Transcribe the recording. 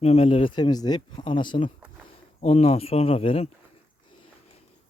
Memeleri temizleyip anasını ondan sonra verin.